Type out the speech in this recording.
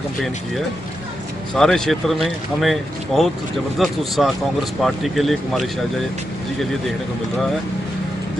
Campaign की है। सारे क्षेत्र में हमें बहुत ज़बरदस्त उत्साह कांग्रेस पार्टी के लिए, कुमारी शैलजा जी के लिए देखने को मिल रहा है।